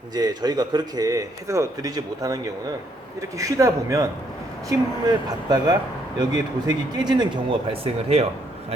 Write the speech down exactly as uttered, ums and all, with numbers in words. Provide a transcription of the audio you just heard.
이제 저희가 그렇게 해서 드리지 못하는 경우는 이렇게 휘다 보면 힘을 받다가 여기에 도색이 깨지는 경우가 발생을 해요.